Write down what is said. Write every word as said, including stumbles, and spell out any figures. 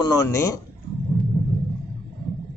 ఉన్నోడిని.